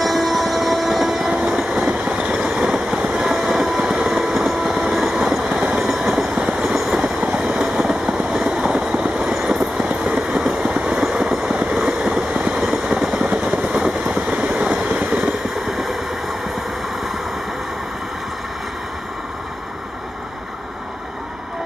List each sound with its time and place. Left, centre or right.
0.0 s train: centre
2.7 s vehicle: centre
4.7 s train: centre
5.8 s train: centre
8.2 s vehicle: centre
11.1 s train: centre
12.4 s vehicle: centre
15.7 s vehicle: centre